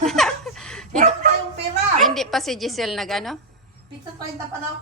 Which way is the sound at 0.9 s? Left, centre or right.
Right.